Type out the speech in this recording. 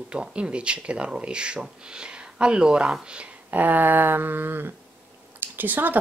Invece che dal rovescio. Allora, ci sono